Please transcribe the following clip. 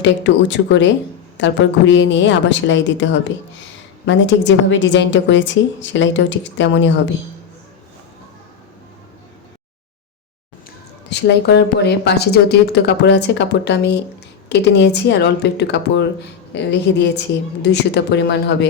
একটু উঁচু করে তারপর ঘুরিয়ে নিয়ে আবার সেলাই দিতে হবে। মানে ঠিক যেভাবে ডিজাইনটা করেছি সেলাইটাও ঠিক তেমনই হবে। সেলাই করার পরে পাশে যে অতিরিক্ত কাপড় আছে কাপড়টা আমি কেটে নিয়েছি আর অল্প একটু কাপড় রেখে দিয়েছি, 2 সুতা পরিমাণ হবে।